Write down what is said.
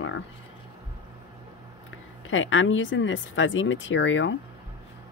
Okay, I'm using this fuzzy material.